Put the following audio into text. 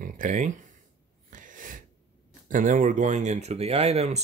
Okay. And then we're going into the items.